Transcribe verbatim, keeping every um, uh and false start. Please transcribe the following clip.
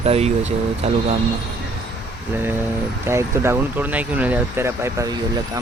આવી ગયો છે ચાલુ કામમાં. એટલે ત્યાં એક તો ઢાંકણું તોડી નાખ્યું ને અત્યારે પાઇપ આવી ગયો, એટલે કામ.